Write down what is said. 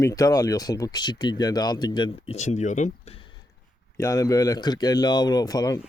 Miktar alıyorsunuz bu küçük liglerde, alt ligler için diyorum. Yani böyle 40-50 avro falan.